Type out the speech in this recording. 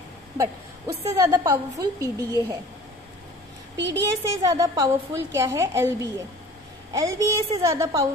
But उससे ज़्यादा powerful PDA है। PDA से ज़्यादा पावरफुल क्या है? LBA। LBA से ज़्यादा।